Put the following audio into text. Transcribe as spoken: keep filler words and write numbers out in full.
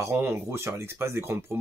En gros sur AliExpress des grandes promos.